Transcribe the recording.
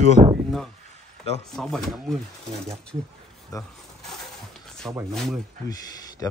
Chưa? N. Đâu? 6750 này đẹp chưa? Đâu? 6750. Ui, đẹp.